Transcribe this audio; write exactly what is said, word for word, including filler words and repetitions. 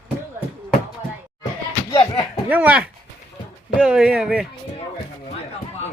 เยี่ยมไหม ยังวะ เด้อเนี่ยพี่